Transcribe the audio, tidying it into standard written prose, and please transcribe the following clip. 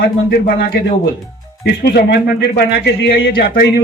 मंदिर बना के दो बोले। इसको समाज मंदिर बना के दिया, ये जाता ही नहीं।